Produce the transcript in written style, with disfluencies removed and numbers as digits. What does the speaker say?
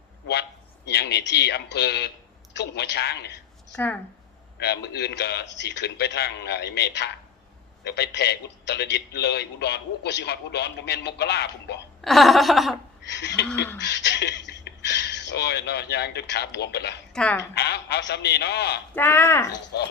วัดหยังนี่ที่อำเภอทุ่งหัวช้างเนี่ย ค่ะ มื้ออื่นก็สิขึ้นไปทางไอ้เมธะเดี๋ยวไปแพร่อุตรดิตถ์เลยอุดรอู้กว่าสิฮอดอุดรบ่แม่นมกราพุ่นบ่ โอ้ยเนาะย่างจนขาบวมเบิดละ ค่ะ เอาซ้ำนี่เนาะ จ้า ขอ